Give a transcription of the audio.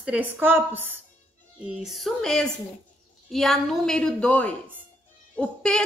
Três copos? Isso mesmo. E a número 2. O Pedro.